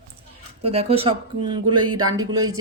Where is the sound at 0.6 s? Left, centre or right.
Right.